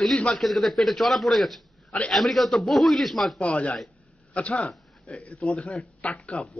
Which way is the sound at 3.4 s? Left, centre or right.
Centre.